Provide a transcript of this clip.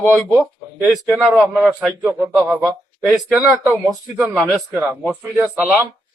হইব, এই স্ক্যানারও আপনারা সাহায্য করতে পারবা। এই স্ক্যানারটাও মসজিদের নামে স্ক্যানার, মসজিদে সালাম।